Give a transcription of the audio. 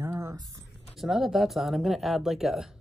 Yes. So now that that's on, I'm gonna add like a